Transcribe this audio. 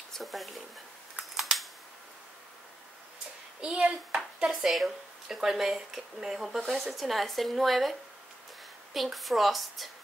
Súper lindo. Y el tercero, el cual me dejó un poco decepcionada, es el 9, Pink Frost.